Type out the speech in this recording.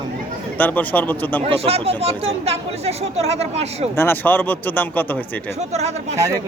তারপর সর্বোচ্চ দাম কত পর্যন্ত হয়েছে? সর্বপ্রথম দাম বলেছে 17,500। না না, সর্বোচ্চ দাম কত হয়েছে এটা? 17,500।